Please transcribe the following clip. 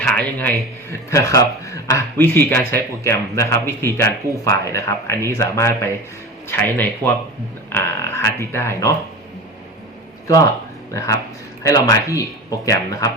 หายังไงนะครับอ่ะวิธีการใช้โปรแกรมนะครับ วิธีการกู้ไฟล์นะครับ อันนี้สามารถไปใช้ในพวก ฮาร์ดดิสก์ได้เนาะ ก็นะครับให้เรามาที่โปรแกรมนะครับ